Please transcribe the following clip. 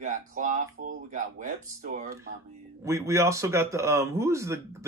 We got Clawful. We got Webstorm, my man. We also got the who's the